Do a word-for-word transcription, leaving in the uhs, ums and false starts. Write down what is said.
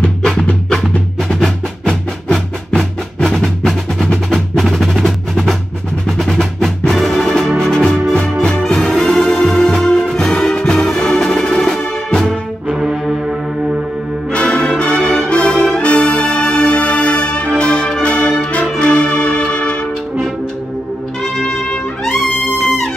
(no speech)